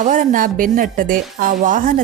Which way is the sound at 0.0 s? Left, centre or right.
Right.